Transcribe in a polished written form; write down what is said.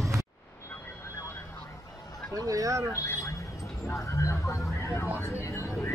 چنګه یاره؟